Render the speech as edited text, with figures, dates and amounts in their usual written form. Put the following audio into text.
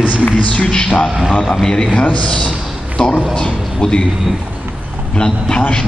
Es in die Südstaaten Nordamerikas, dort, wo die Plantagen.